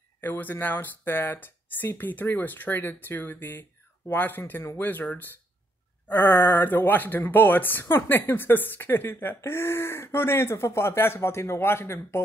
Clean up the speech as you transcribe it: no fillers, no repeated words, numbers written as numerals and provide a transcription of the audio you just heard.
It was announced that CP3 was traded to the Washington Wizards, or the Washington Bullets. Who names a city that? Who names a football basketball team the Washington Bullets?